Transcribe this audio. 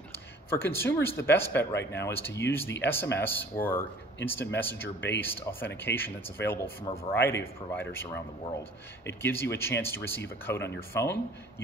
For consumers, the best bet right now is to use the SMS or instant messenger-based authentication that's available from a variety of providers around the world. It gives you a chance to receive a code on your phone.